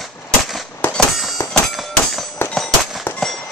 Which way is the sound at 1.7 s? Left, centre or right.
Centre.